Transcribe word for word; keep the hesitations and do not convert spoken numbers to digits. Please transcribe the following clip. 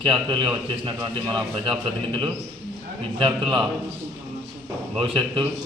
ముఖ్య అతిథులుగా వచ్చేసినటువంటి మన ప్రజాప్రతినిధులు, విద్యార్థుల భవిష్యత్తు.